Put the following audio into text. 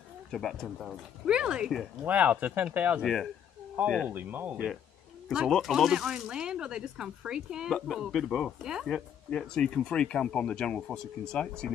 To about 10,000. Really? Yeah. Wow, to 10,000? Yeah. Holy moly. Yeah. Like on their own land, or they just come free camp? But a bit of both. Yeah? Yeah. So you can free camp on the general fossicking sites.